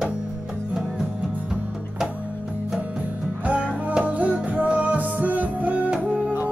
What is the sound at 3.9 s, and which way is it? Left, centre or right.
Music, right.